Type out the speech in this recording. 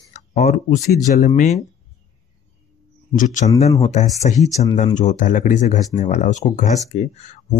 और उसी जल में जो चंदन होता है, सही चंदन जो होता है लकड़ी से घसने वाला, उसको घस के।